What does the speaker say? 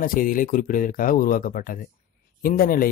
செய்திகளை குறிப்பிடுவதற்காக உருவாக்கப்பட்டது. இந்த நிலையில்.